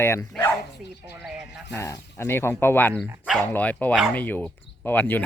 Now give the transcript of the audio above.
ลนด์ แม่ FC โปแลนด์นะคะ อันนี้ของประวัน200ประวันไม่อยู่ประวันอยู่ไหน